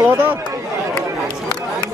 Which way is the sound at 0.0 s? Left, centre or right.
Right.